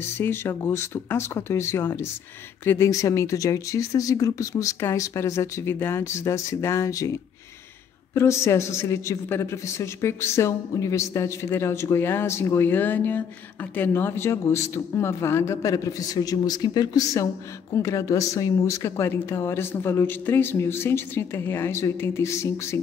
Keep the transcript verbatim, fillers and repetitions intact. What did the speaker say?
seis de agosto, às quatorze horas. Credenciamento de artistas e grupos musicais para as atividades da cidade. Processo seletivo para professor de percussão, Universidade Federal de Goiás, em Goiânia, até nove de agosto. Uma vaga para professor de música em percussão, com graduação em música, quarenta horas, no valor de três mil cento e trinta reais e oitenta e cinco centavos.